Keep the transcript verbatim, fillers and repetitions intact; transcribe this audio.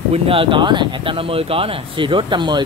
Winner có nè, một trăm năm mươi có nè, Sirius một trăm mười.